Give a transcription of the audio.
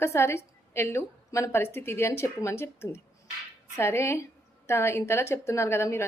ఒక్కసారి ఎల్లు, మన పరిస్థితి ఇది అని చెప్పుమని చెప్తుంది. సరే, ఇంతలా చెప్తున్నారు కదా మీరు.